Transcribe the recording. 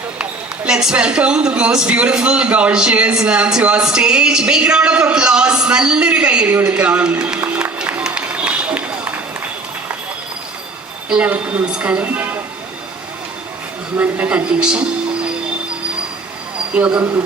Let's welcome the most beautiful, gorgeous ma'am to our stage. Big round of applause. നല്ലൊരു കൈയ്യടി കൊടുക്കാം. എല്ലാവർക്കും നമസ്കാരം. ബഹുമാനപ്പെട്ട അധ്യക്ഷൻ, യോഗം.